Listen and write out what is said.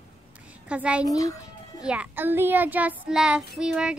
Cause I need, yeah, Aaliyah just left. We were